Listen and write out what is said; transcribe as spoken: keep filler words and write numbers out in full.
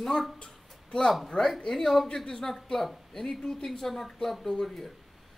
Not clubbed, right? Any object is not clubbed. Any two things are not clubbed over here.